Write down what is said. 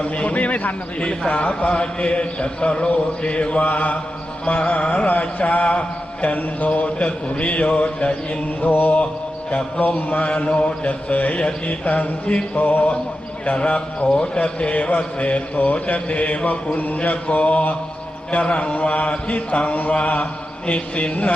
หมดนี่ไม่ทันนะพี่ ทิสาปาเจจตโลเทวา มหาราชา จันโทจะสุริโยจะอินโท จะพรหมาโนจะเสยยติตังทิโต จะรักโขจะเทวเสโทจะเทวปุญญโก จะรังวาทิตังวานิสิน